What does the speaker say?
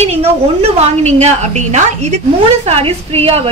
நீங்க ஒண்ணு வாங்குனீங்க அப்படின்னா இது 3 சாரீஸ் ஃப்ரீயா.